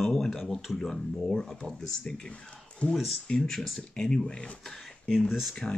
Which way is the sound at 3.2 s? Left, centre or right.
Centre.